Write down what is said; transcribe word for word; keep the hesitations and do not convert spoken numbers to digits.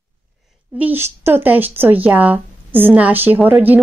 Víš totéž, co já, znáš jeho rodinu.